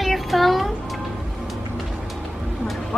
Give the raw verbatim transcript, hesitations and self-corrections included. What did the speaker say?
Your phone?